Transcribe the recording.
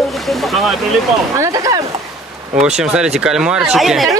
Она такая. В общем, смотрите, кальмарчики.